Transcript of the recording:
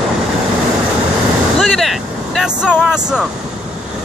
Look at that. That's so awesome.